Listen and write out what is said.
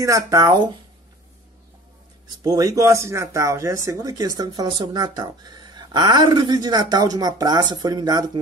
Natal. Esse povo aí gosta de Natal. Já é a segunda questão que fala sobre Natal. A árvore de Natal de uma praça foi iluminada com